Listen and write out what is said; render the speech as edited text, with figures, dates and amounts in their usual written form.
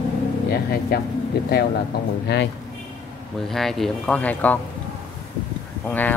Giá 200. Tiếp theo là con 12. 12 thì em có hai con. Con A.